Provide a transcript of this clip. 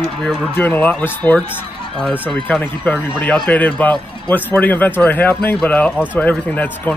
We're doing a lot with sports, so we kind of keep everybody updated about what sporting events are happening, but also everything that's going